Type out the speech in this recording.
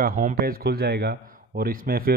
Home page खुल जाएगा और इसमें फिर।